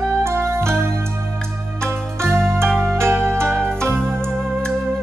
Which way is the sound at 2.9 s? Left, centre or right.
Right.